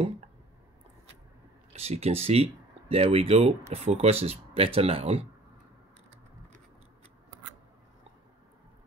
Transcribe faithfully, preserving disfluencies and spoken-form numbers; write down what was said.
As you can see, there we go. The focus is better now.